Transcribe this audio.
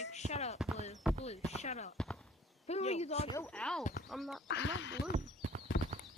Shut up, Blue. Blue, shut up. Who are you talking Chill out. I'm not blue.